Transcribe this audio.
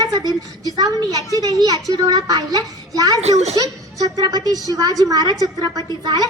दिन. जिजाऊंनी याची देही याची डोळा पाहिला. याच दिवशी छत्रपती शिवाजी महाराज छत्रपती झाले.